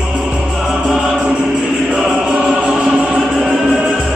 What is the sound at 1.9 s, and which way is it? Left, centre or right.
Choir, centre.